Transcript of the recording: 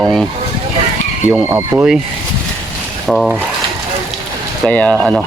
Yung apoy. Oh, kaya ano.